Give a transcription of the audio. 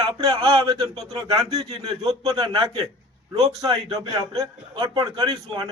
આપણે આ આવેદનપત્ર ગાંધીજીને જોધપરના નાકે લોકશાહી ઢબે આપણે અર્પણ કરીશું. અને